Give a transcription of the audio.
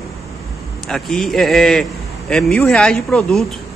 Aqui é R$1.000 de produto.